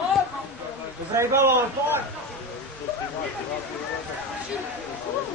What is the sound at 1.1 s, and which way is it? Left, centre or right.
Speech, right.